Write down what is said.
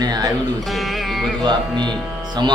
આવડ્યું છે એ બધું આપની સમક્ષ.